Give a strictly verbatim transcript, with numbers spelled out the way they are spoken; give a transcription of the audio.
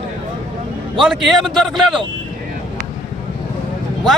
వాళ్ళకి ఏమి దొరకలేదు.